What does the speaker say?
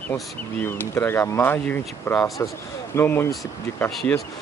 Conseguiu entregar mais de 20 praças no município de Caxias.